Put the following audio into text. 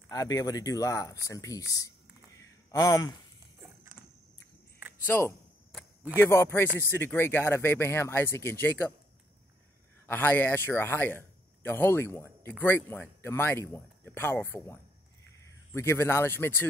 I'll be able to do lives in peace. So we give all praises to the great God of Abraham, Isaac, and Jacob. Ahayah Asher Ahayah, the Holy One, the Great One, the Mighty One, the Powerful One. We give acknowledgement to